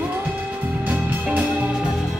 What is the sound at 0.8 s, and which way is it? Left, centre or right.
Music, right.